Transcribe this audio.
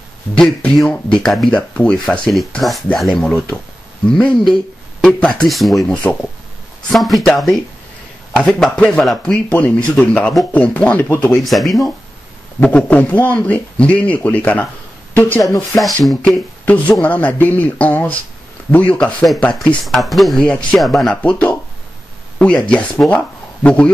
Deux pions de Kabila pour effacer les traces d'Alain Moloto, Mende et Patrice Ngoy Mosoko. Sans plus tarder, avec ma preuve à l'appui, pour l'émission tolingaka bo comprendre, pour tokoyebisa bino, boko comprendre ndeni ekolekana. Totiela bino flash moke, tozonga nano na 2011, boyoka frère Patrice après réaction ya bana poto ou ya diaspora. Bokoyoka.